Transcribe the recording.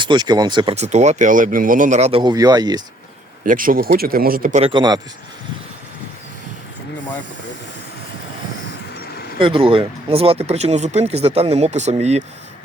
Листочка вам це процитувати, але, блін, воно на Rada.gov.ua є. Якщо ви хочете, можете переконатись. Чому немає потреби? І друге. Назвати причину зупинки з детальним описом її.